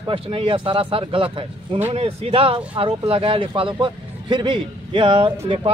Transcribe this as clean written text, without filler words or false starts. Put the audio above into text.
स्पष्ट नहीं, यह सरासर गलत है। उन्होंने सीधा आरोप लगाया लेखपालों पर, फिर भी यह लेखपाल।